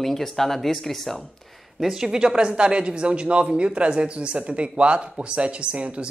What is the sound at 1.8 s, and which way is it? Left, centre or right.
Speech, centre.